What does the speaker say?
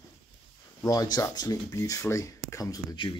Rides absolutely beautifully, comes with a Dewy